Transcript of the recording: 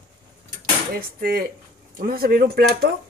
Vamos a servir un plato.